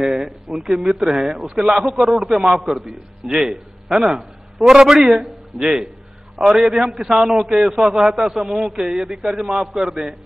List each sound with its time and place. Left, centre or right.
0.0 s a man's voice: centre
4.2 s a sound: centre
4.7 s a man's voice: centre